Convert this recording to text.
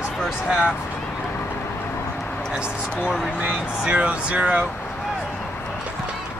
First half, as the score remains 0-0.